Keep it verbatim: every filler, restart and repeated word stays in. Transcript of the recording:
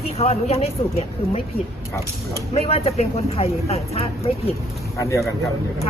ที่เขาอนุญาตให้สูบเนี่ยคือไม่ผิด ครับครับ ไม่ว่าจะเป็นคนไทยหรือต่างชาติไม่ผิด อันเดียวกันครับอันเดียวกัน